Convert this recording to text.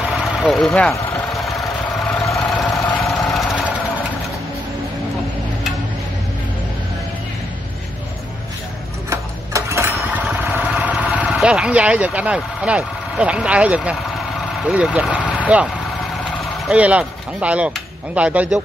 Ồ, im nha. Kéo thẳng vai hãy giật anh ơi, anh ơi, kéo thẳng tay hãy giật nha. Đừng giật giật, đúng không? Cái dây lên, thẳng tay luôn, thẳng tay tới chút.